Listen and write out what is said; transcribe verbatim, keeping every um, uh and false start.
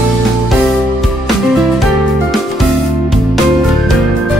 (no speech)